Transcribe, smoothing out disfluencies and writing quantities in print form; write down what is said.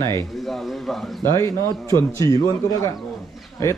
Này. Đấy, nó chuẩn chỉ luôn các bác ạ. Đấy.